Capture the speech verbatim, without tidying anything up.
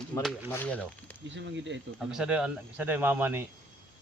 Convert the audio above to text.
Maria Maria daw. Isa man gid ito. Ang isa daw isa daw mama ni.